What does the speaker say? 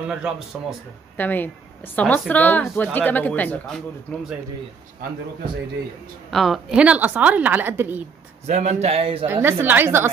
مالناش دعوه بالسماسره. تمام. السماسره هتوديك أماكن تانية. عنده أوضة نوم زي ديت، عنده ركنه زي ديت. هنا الأسعار اللي على قد الايد، زي ما انت عايز. الناس اللي عايزه.